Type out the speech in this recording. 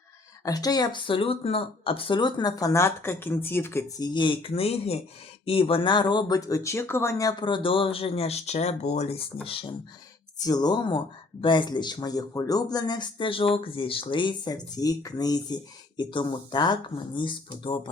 А ще я абсолютно, абсолютна фанатка кінцівки цієї книги, і вона робить очікування продовження ще боліснішим. В цілому, безліч моїх улюблених стежок зійшлися в цій книзі, і тому так мені сподобалося.